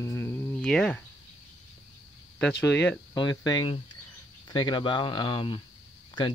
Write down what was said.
Yeah, that's really it. Only thing thinking about, gonna